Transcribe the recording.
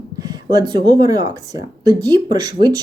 Ланцюгова реакція. Тоді пришвидшення.